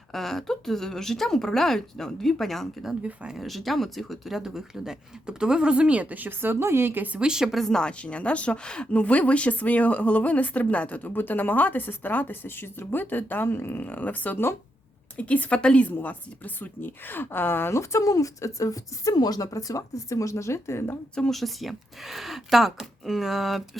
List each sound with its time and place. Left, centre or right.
0.1 s speech: centre
3.0 s speech: right
3.3 s speech: centre; by 6.9 s right
6.9 s speech: right
7.2 s speech: centre
7.5 s a woman's voice: centre; by 11.1 s left
11.1 s speech: left
13.8 s a woman's voice: left
16.0 s speech: left
17.7 s speech: left
19.7 s speech: left
21.2 s speech: centre